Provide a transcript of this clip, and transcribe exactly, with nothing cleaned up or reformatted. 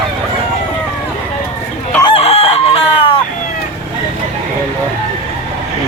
Marami pa rin ang Ayan, oh.